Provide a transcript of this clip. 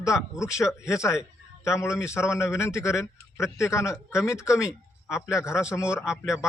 वृक्ष हेच आहे. त्यामुळे मी सर्वांना विनंती करेन, प्रत्येकानं कमीत कमी आपल्या घरासमोर, आपल्या.